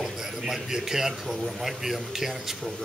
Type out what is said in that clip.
Of that. It might be a CAD program, it might be a mechanics program.